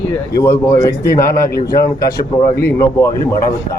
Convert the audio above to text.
ಈ ಒಬ್ಬ ವ್ಯಕ್ತಿ ನಾನಾಗ್ಲಿ, ವಿಜಯಾನಂದ ಕಾಶಪ್ಪನವರಾಗ್ಲಿ, ಇನ್ನೊಬ್ಬ ಆಗಲಿ ಮಾಡೋದಕ್ಕೆ.